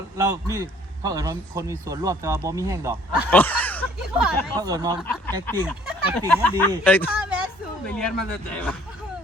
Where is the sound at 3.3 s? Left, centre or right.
Centre.